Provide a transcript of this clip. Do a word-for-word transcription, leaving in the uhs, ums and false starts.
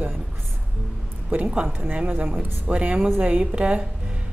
Orgânicos. Por enquanto, né, meus amores? Oremos aí pra